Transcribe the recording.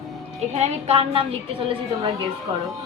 এখানে আমি কার নাম লিখতে চলেছি তোমরা গেস করো।